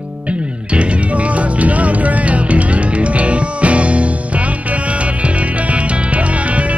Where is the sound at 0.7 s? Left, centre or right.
Right.